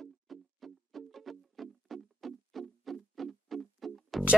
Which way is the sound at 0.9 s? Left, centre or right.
Centre.